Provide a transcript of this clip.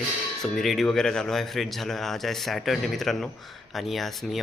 So मी ready वगैरे झालो आहे, फ्रेश झालो आहे. आज आहे सॅटर्डे मित्रांनो आणि आज मी.